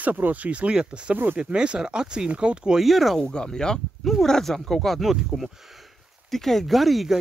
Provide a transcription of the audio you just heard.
Nesaprot šīs lietas, saprotiet, mēs ar acīm kaut ko ieraugam, ja? Nu, redzam kaut kādu notikumu. Tikai garīgai.